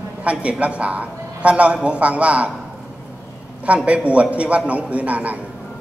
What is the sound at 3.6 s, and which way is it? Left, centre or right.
A man's voice, centre.